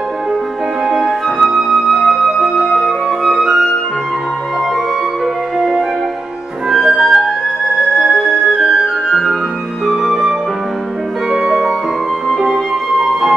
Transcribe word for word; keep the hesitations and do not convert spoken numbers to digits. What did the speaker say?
(no speech)